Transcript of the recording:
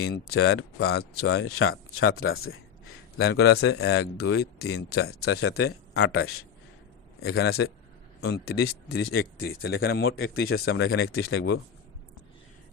3 4 5 6 7, 7টা আছে। লাইন করা আছে 1 2 3 4, 4 সাথে 28, এখানে আছে 29 30 31। তাহলে এখানে মোট 31 আছে, আমরা এখানে 31 লিখবো।